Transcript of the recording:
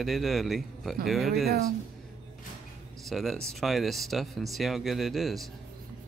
It early, but here it is. So let's try this stuff and see how good it is.